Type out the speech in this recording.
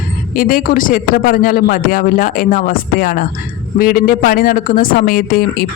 ഇതേക്കുറിച്ച് എത്ര പറഞ്ഞാലും മതിയാവില്ല എന്ന അവസ്ഥയാണ്. വീടിന്റെ പണി നടക്കുന്ന സമയത്തെയും.